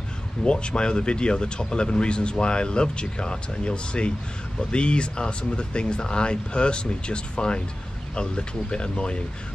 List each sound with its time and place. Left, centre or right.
0.4 s speech: left